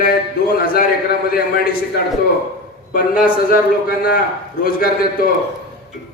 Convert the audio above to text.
2000 एकरामध्ये MIDC काढतो, 50,000 लोकांना रोजगार देतो.